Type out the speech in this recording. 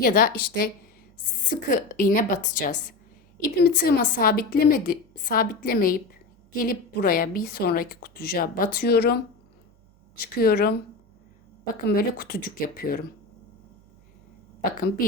Ya da işte sıkı iğne batacağız. İpimi tığıma sabitlemeyip gelip buraya bir sonraki kutucuğa batıyorum. Çıkıyorum. Bakın böyle kutucuk yapıyorum. Bakın.